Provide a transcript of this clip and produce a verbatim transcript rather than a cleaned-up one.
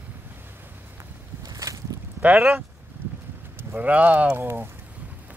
Terra. Bravo.